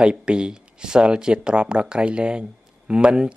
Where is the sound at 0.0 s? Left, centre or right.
Centre.